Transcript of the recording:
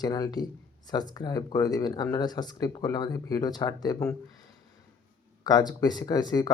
চ্যানেলটি সাবস্ক্রাইব করে দেবেন। আপনারা সাবস্ক্রাইব করলে আমাদের ভিডিও ছাড়তে এবং কাজ বেশি বেশি।